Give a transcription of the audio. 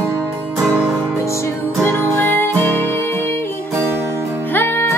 But you went away.